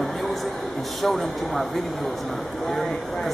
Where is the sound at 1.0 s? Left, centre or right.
Centre.